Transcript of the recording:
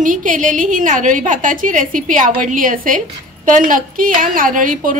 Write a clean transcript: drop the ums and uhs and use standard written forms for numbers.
मी केलेली ही नारळी भाताची रेसिपी आवडली असेल तर नक्की या नारळी पौर्णिमा.